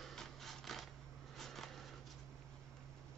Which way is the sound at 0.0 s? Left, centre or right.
Centre.